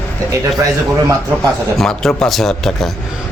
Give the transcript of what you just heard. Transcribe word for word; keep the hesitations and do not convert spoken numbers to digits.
তো এটার প্রাইসও পড়বে মাত্র পাঁচ হাজার। মাত্র পাঁচ হাজার টাকা।